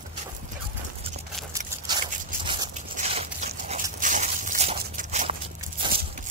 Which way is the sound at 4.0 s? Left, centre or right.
Right.